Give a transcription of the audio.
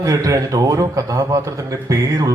കേട്ട് കഴിഞ്ഞിട്ട് ഓരോ കഥാപാത്രത്തിന്റെ പേര്.